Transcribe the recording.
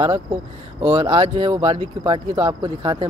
को, और आज जो है वो बारबेक्यू पार्टी है, तो आपको दिखाते हैं।